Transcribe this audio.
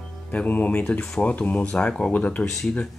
Pega um momento de foto, um mosaico, algo da torcida.